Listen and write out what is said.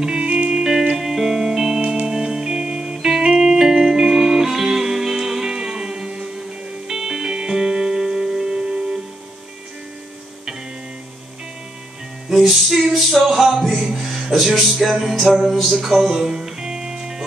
And you seem so happy as your skin turns the colour.